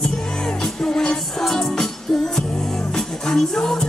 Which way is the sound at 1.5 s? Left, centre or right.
Centre.